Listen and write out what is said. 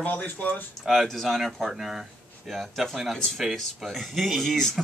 Of all these clothes? Designer, partner. Yeah, definitely not the face, but he's.